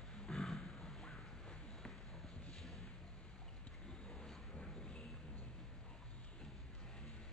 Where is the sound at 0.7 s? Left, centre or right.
Centre.